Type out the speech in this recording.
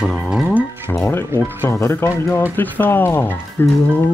かな。あれ、奥から誰かやってきた。うわ。